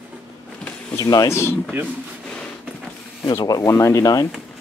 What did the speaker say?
Those are nice. Yep. Those are what, $199?